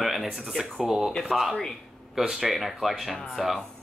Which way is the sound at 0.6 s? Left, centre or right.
Centre.